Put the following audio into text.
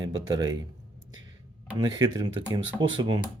Батареї. Нехитрим таким способом.